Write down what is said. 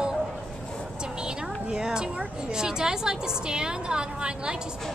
Demeanor to her. She does like to stand on her hind legs. She's